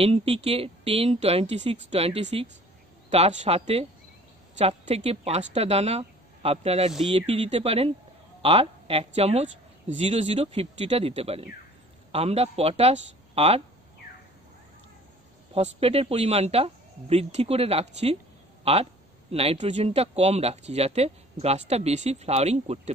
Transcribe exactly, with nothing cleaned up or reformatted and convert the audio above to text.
N P K ten twenty six twenty six, তার সাথে চার থেকে পাঁচটা দানা আপনারা ডিএপি দিতে পারেন আর এক চামচ জিরো জিরো ফিফটিটা দিতে পারেন। আমরা পটাশ আর ফসফেটের পরিমাণটা বৃদ্ধি করে রাখছি আর নাইট্রোজেনটা কম রাখছি, যাতে গাছটা বেশি ফ্লাওয়ারিং করতে।